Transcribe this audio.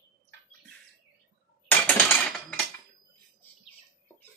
(no speech)